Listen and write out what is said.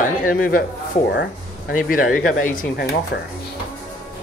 It'll move at 4, and you'll be there. You get about £18 offer.